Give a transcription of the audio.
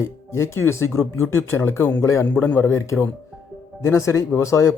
AQSE group YouTube சேனலுக்கு உங்களை அன்புடன் வரவேற்கிறோம். தினசரி விவசாய.